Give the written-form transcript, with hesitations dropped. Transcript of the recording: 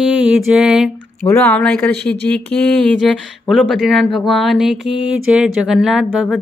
जय। बोलो आंवला एकादशी जी की जय। बोलो बद्रीनाथ भगवान की जय। जगन्नाथ।